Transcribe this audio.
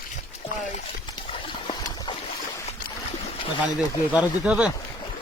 পানি দিয়ে কি ওই পারে যেতে হবে?